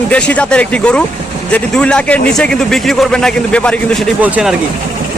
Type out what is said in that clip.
দেশি জাতের একটি গরু, যেটি 2 লাখের নিচে কিন্তু বিক্রি করবেন না, কিন্তু ব্যাপারী কিন্তু সেটি বলছেন আর কি।